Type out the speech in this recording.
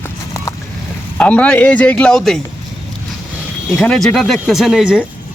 আমরা এই যে এগুলাও দেই, এখানে যেটা দেখতেছেন এই যে।